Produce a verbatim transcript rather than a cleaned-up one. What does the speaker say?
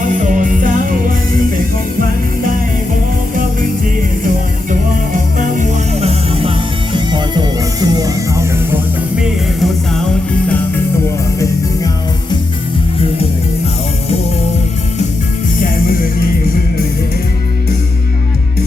โสดเจ้าวันเป็นของขวัญได้บอกก็พื้นที่ส่วนตัวออกมามวนมาเมาพอโสดชั่วเขาก็พอต้องมีผู้สาวที่ตามตัวเป็นเงา คือหมู่เขา แค่มือนี้มือเดียว